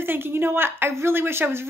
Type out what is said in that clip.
Thinking, you know what? I really wish I was